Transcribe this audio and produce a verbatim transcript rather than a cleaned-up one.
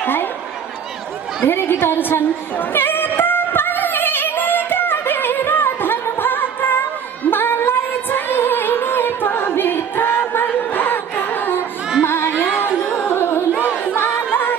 है, धेरै गीतहरू छन्। मलाई चाहिने पवित्र मन। मायालुले।